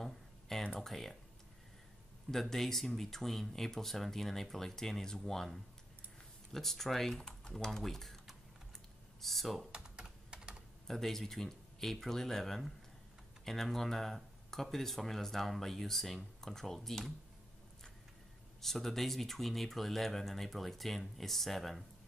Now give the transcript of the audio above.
And OK it. The days in between April 17 and April 18 is 1. Let's try 1 week. So the days between April 11, and I'm gonna copy these formulas down by using Control D. So the days between April 11 and April 18 is 7.